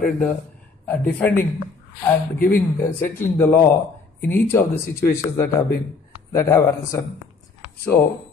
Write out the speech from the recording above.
Defending and giving, settling the law in each of the situations that have arisen. So.